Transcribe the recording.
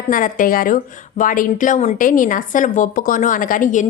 అత్తయ్య గారు, వాడి ఇంట్లో ఉంటే నేను అస్సలు ఒప్పుకోను అనగాని.